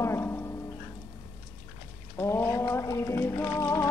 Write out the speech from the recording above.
For it is.